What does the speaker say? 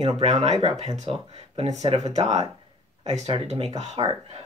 brown eyebrow pencil, but instead of a dot, I started to make a heart.